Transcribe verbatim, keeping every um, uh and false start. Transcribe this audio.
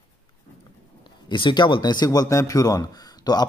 इसे क्या बोलते हैं, इसे बोलते हैं फ्यूरॉन। तो आप।